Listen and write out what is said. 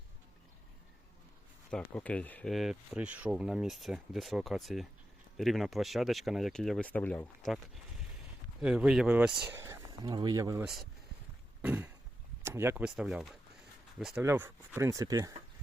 Так, окей. Прийшов на місце дислокації. Рівна площадочка, на якій я виставляв. Так. Виявилось, як виставляв. Виставляв, в принципі,